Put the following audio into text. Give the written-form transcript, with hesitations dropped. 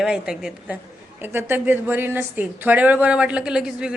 वैताग देत. एक तर तब्येत बरी नसते, थोड्या वेळ बरं वाटलं की लगेच.